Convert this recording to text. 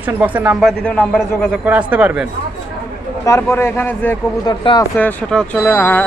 বক্সের নাম্বার দিয়ে দেবো, নাম্বারে যোগাযোগ করে আসতে পারবেন। তারপরে এখানে যে কবুতরটা আছে সেটা হচ্ছে।